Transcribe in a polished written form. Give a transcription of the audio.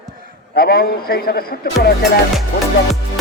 এবং সেই সাথে সুযোগ করেছিলেন।